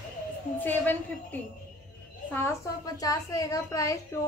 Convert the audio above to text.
750, 750 रहेगा प्राइस।